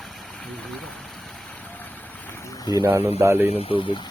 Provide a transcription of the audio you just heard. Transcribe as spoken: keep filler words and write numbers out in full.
Hina nung daloy ng tubig.